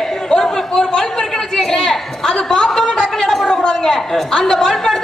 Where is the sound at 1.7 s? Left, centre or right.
Centre.